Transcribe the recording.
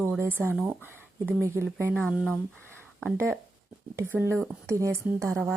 తోడేసాను. ఇది మిగిలిపోయిన అన్నం, అంటే టిఫిన్లు తినేసిన తర్వాత.